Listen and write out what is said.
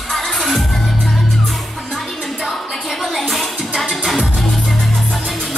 알아서 매달려 벼랑 끝에 한 마리면 또 like 해볼래 해. 따뜻한.